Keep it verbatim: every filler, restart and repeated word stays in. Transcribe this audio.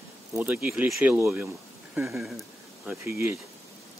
Вот таких лещей ловим. Офигеть.